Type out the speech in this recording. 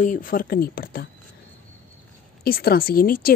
कोई फ़र्क नहीं पड़ता। इस तरह से ये नीचे।